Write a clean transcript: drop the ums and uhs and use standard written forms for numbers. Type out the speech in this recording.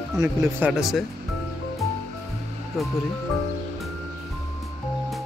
অনেকগুলো ফ্ল্যাট আছে পুরোপুরি।